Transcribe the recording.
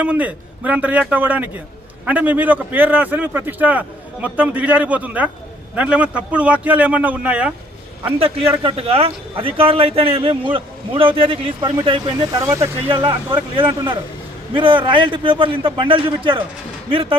ఏముంది మీరు అంత రియాక్ట్ అవ్వడానికి? అంటే మీ మీద ఒక పేరు రాస్తే మీ ప్రతిష్ట మొత్తం దిగజారిపోతుందా? దాంట్లో ఏమైనా తప్పుడు వాక్యాలు ఏమన్నా ఉన్నాయా? అంత క్లియర్ కట్గా అధికారులు అయితేనేమి 3వ తేదీకి లీజ్ పర్మిట్ అయిపోయింది, తర్వాత చెయ్యాలా అంతవరకు లేదంటున్నారు. మీరు రాయల్టీ పేపర్లు ఇంత బండలు చూపించారు. మీరు.